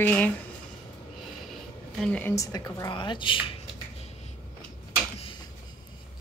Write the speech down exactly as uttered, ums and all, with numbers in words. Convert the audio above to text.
And into the garage.